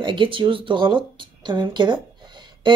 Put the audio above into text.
Get used غلط، تمام كده.